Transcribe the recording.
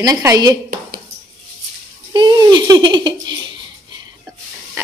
ना खाइए।